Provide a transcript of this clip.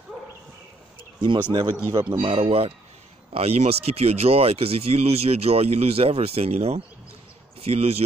You must never give up no matter what. You must keep your joy, because if you lose your joy, you lose everything, you know. If you lose your